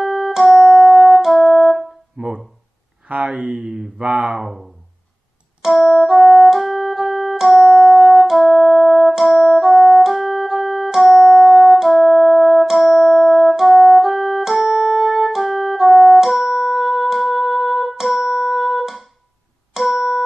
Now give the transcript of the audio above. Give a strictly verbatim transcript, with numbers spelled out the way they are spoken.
Một, hai, vào.